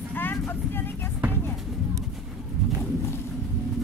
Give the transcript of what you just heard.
M od stěny ke stěně.